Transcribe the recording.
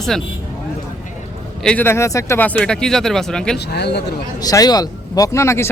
আছেন? এই যে দেখা যাচ্ছে একটা বাছুর, এটা কি জাতের বাছুর আঙ্কেল? সায়াল জাতের বাছুর। সাইওয়াল। বকনা নাকি?